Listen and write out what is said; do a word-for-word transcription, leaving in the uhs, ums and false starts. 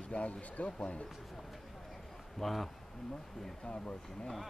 Guys are still playing. Wow. They must be in a tiebreaker now.